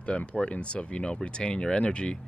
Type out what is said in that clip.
The importance of, you know, retaining your energy.